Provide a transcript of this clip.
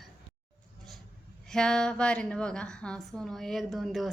ह्या बारीनं बघा, हा सोनू 1-2 दिवस.